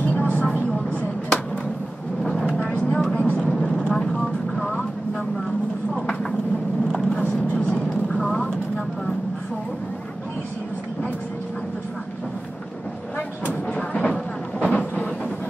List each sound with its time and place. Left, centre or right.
0.0 s vehicle: left
2.6 s vehicle: left
6.9 s vehicle: centre
13.7 s a sound: left